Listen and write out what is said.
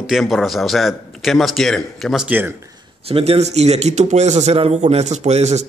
Tiempo, raza. O sea, ¿qué más quieren? ¿Qué más quieren? ¿Sí me entiendes? Y de aquí tú puedes hacer algo con estas, puedes.